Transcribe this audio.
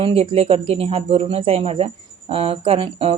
घेतले, कणकेने हात भरूनच आहे माझा, कारण.